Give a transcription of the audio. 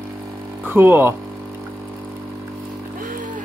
Cool.